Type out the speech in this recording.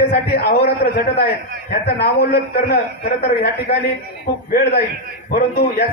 साठी अहोरात्र झटत आहेत. ह्याचा नामोल्लेख करणं खरं तर ह्या ठिकाणी खूप वेळ जाईल, परंतु या.